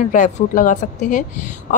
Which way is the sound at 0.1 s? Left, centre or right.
Left.